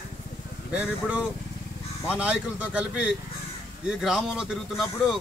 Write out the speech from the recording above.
మేము ఇప్పుడు మా నాయకులతో కలిపి ఈ గ్రామంలో తిరుగుతున్నప్పుడు.